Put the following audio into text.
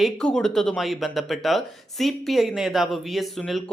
Cake കൊടുത്തതുമായി ബന്ധപ്പെട്ട് CPI നേതാവ് VS.